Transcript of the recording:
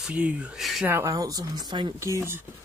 Few shout outs and thank yous.